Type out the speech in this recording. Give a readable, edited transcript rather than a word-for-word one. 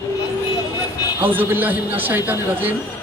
আউযুবিল্লাহি মিনাশ শাইতানির রাজিম।